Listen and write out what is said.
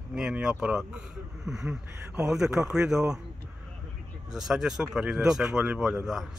Nije ni oporavak. A ovde kako ide ovo? Za sad je super, ide sve bolje i bolje, da.